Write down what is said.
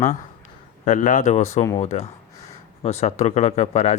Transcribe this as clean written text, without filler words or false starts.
എല്ലാ ദിവസവും ഓതുക. അപ്പോൾ ശത്രുക്കളൊക്കെ പരാജയം.